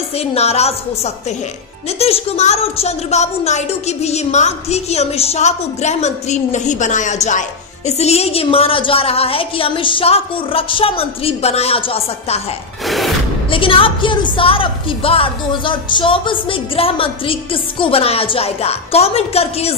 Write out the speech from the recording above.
से नाराज हो सकते हैं। नीतीश कुमार और चंद्रबाबू नायडू की भी ये मांग थी कि अमित शाह को गृह मंत्री नहीं बनाया जाए, इसलिए ये माना जा रहा है कि अमित शाह को रक्षा मंत्री बनाया जा सकता है। लेकिन आपके अनुसार अब की बार 2024 में गृह मंत्री किसको बनाया जाएगा? कमेंट करके।